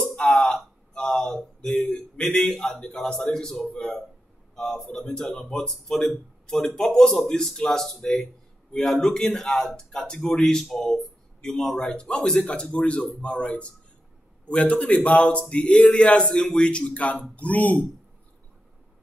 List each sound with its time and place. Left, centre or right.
0.2 s a sound: centre
2.2 s speech: centre
2.8 s a man's voice: left
3.1 s speech: centre
10.0 s a man's voice: centre; by 17.8 s left